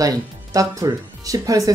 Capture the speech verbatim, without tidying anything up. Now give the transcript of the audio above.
딱풀, 십팔 세.